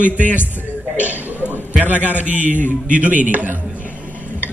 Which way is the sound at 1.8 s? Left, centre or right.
Right.